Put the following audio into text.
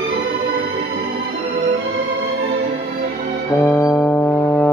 (no speech)